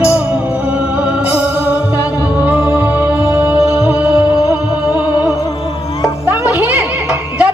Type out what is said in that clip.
Tamo hin.